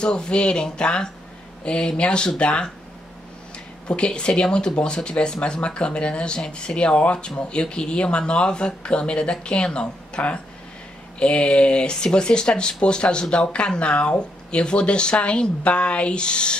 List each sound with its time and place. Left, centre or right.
0.0 s speech: left
3.8 s speech: left